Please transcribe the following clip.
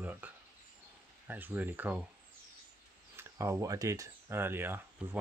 Look, that is really cool. Oh, what I did earlier with